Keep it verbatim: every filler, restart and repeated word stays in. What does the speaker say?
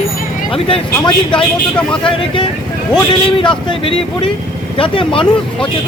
আমি তাই সামাজিক দায়বদ্ধতা মাথায় রেখে ভোট এলে আমি রাস্তায় বেরিয়ে পড়ি, যাতে মানুষ সচেতন।